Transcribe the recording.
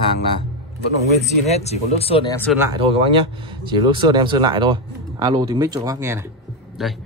Hàng là vẫn còn nguyên zin hết, chỉ có nước sơn này em sơn lại thôi các bác nhé. Chỉ nước sơn em sơn lại thôi. Alo tiếng mic cho các bác nghe này. Đây.